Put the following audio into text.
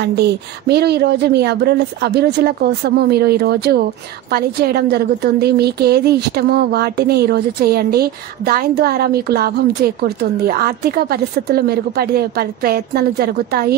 అండి. మీరు ఈరోజు మీ అభిరుచుల కోసము మీరు ఈరోజు పని చేయడం జరుగుతుంది. మీకు ఏది ఇష్టమో వాటినే ఈరోజు చేయండి. దాని ద్వారా మీకు లాభం చేకూరుతుంది. ఆర్థిక పరిస్థితులు మెరుగుపడే ప్రయత్నాలు జరుగుతాయి.